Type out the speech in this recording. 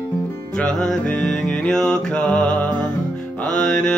Driving in your car, I